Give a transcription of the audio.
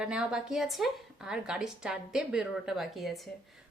নেওয়া বাকি আছে, আর গাড়ি স্টার্ট দিয়ে বেরোনোটা বাকি আছে।